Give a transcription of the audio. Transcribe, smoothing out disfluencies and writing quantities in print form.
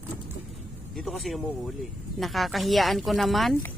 Dito kasi umuhuli. Nakakahiyaan ko naman.